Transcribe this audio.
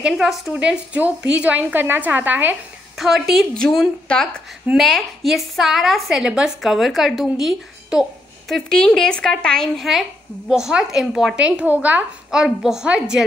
Second floor students जो भी join करना चाहता है, 30 जून तक मैं ये सारा सिलेबस कवर कर दूंगी। तो 15 डेज़ का टाइम है, बहुत इम्पॉर्टेंट होगा और बहुत जल्दी।